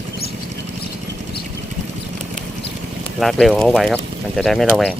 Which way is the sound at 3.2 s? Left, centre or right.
Centre.